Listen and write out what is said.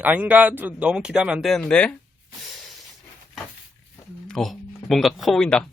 아닌가? 너무 기대하면 안 되는데. 뭔가 커 보인다.